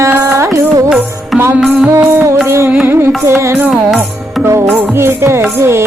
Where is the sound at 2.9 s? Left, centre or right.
Right.